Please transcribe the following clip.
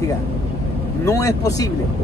No es posible.